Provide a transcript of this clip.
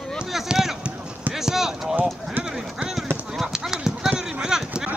Estoy acelero. Eso. Cambia el ritmo, cambia el ritmo, cambia el ritmo, cambia el ritmo, dale.